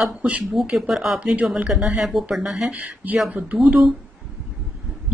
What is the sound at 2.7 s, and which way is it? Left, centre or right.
Speech, right.